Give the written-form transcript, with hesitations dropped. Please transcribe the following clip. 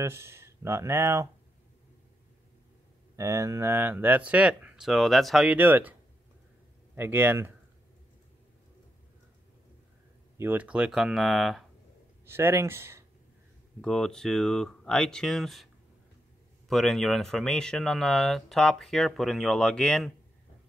Not now. And that's it. So that's how you do it. Again, you would click on settings, go to iTunes, put in your information on the top here, put in your login.